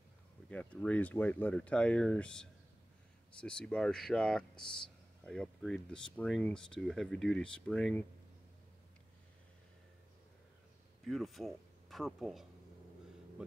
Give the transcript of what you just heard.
We got the raised white letter tires, sissy bar shocks. I upgraded the springs to a heavy duty spring. Beautiful purple.